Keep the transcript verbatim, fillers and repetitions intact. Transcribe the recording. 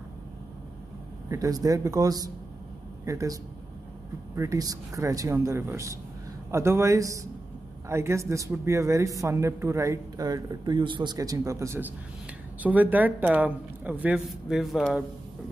It is there because it is pretty scratchy on the reverse. Otherwise, I guess this would be a very fun nib to write, uh, to use for sketching purposes. So with that, uh, we've, we've uh,